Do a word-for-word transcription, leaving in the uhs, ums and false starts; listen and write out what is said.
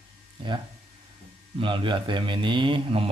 Ya. Melalui A T M ini nomor.